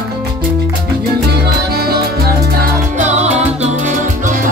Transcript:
Y el Líbano cantando, todos nos.